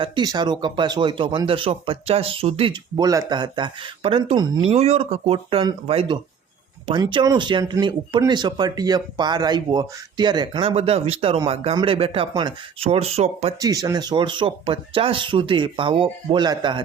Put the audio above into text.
અતિ સારો કપાસ હોય તો 1550 સુધી જ બોલાતા હતા. પરંતુ New York cotton વાયદો 95 સેન્ટની ઉપરની સપાટીએ પાર આવ્યો ત્યારે ઘણા બધા વિસ્તારોમાં ગામડે બેઠા પણ 1625 અને 1650 સુધી ભાવો બોલાતા હતા.